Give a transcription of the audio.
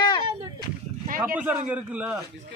Cup sir இங்க இருக்குல்ல.